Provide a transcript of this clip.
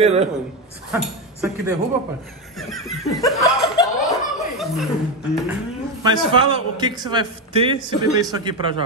Né, mano? Isso aqui derruba, pai? Mas fala o que que você vai ter se beber isso aqui pra já.